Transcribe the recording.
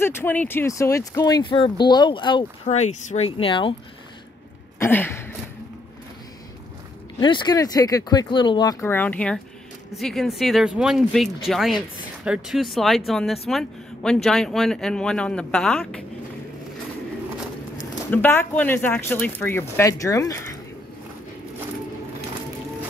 A 22, so it's going for a blowout price right now. I'm just going to take a quick little walk around here. As you can see, there's one big giant, or two slides on this one. One giant one and one on the back. The back one is actually for your bedroom.